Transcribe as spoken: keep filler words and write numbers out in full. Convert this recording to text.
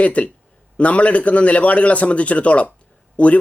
വിഷയത്തിൽ നമ്മളെടുക്കുന്ന നിലപാടുകളെ സംബന്ധിച്ചിടത്തോളം ഒരു.